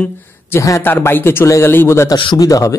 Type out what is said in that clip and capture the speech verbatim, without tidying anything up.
যে হ্যাঁ, তার বাইকে চলে গেলেই বোধহয় তার সুবিধা হবে।